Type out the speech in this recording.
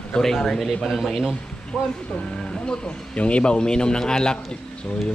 Turing, bumili pa ng mainom. Yung iba umiinom ng alak. So yung